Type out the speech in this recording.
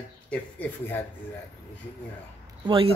If we had to do that, you know. Well, you